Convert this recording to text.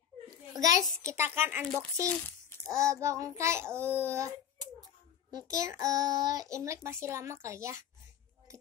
Guys, kita akan unboxing barongsai. Mungkin Imlek masih lama kali ya.